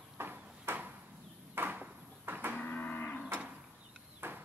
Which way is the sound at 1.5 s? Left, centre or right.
Right.